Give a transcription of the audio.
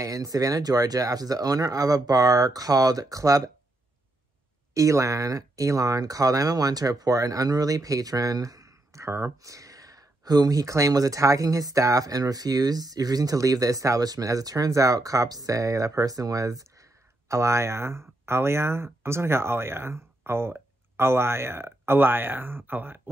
In Savannah, Georgia, after the owner of a bar called Club Elon called 911 to report an unruly patron, her, whom he claimed was attacking his staff and refusing to leave the establishment. As it turns out, cops say that person was Aliyah. Aliyah? I'm just gonna go Aliyah. Aliyah. Aliyah. Aliyah.